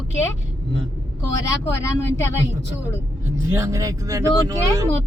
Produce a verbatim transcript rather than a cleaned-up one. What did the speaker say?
നോക്കിയേ, കോരാ കോരാന്ന് പറഞ്ഞിട്ട് അത് അയച്ചോളൂ. എന്തിനാ അങ്ങനെ അയക്കുന്നത് എന്റെ നോക്കിയേ. പൊന്നോള്?.